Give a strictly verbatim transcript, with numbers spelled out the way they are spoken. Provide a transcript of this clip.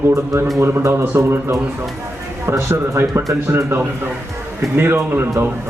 കൂടുന്നതിന് മൂലമുണ്ടാകുന്ന അസുഖങ്ങളുണ്ടാവും, pressure, hyper tension ഉണ്ടാവും, കിഡ്നി രോഗങ്ങളുണ്ടാവും.